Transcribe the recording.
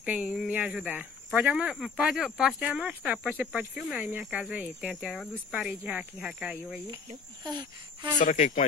Quem me ajudar. Posso te mostrar, você pode filmar aí minha casa aí. Tem até uma dos paredes já que já caiu aí. A senhora quer ir com a